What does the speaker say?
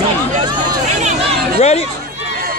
Ready?